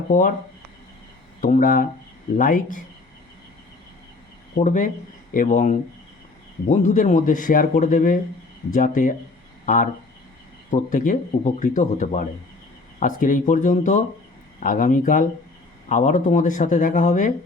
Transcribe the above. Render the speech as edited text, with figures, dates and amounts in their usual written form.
পর তোমরা লাইক করবে এবং বন্ধুদের মধ্যে শেয়ার করে দেবে, যাতে আর প্রত্যেকে উপকৃত হতে পারে। আজকের এই পর্যন্ত। আগামীকাল আবারও তোমাদের সাথে দেখা হবে।